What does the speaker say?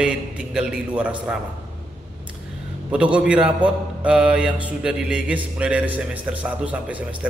Tinggal di luar asrama. Fotokopi rapot yang sudah dileges mulai dari semester 1 sampai semester